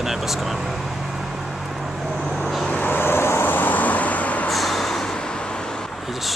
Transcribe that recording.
No bus coming. You just